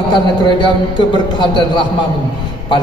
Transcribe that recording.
Karena keredaan, keberkahan dan rahmat-Mu.